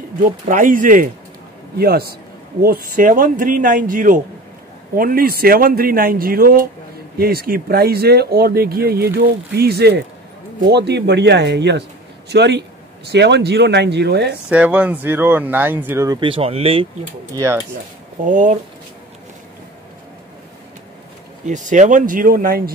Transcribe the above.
जो प्राइस है यस वो 7390, ओनली 7390 ये इसकी प्राइस है। और देखिए ये जो पीस है बहुत ही बढ़िया है। यस सॉरी 7090 है, 7090 rupees only. Yes. और ये 7090।